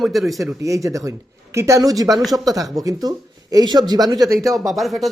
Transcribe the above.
মধ্যে রয়েছে রুটি। এই যে দেখুন, কীটাণু জীবাণু সব তো থাকবো, কিন্তু এইসব জীবাণু যেটা, এটাও বাবার পেটে।